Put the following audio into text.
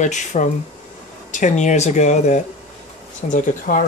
Switch from 10 years ago that sounds like a car.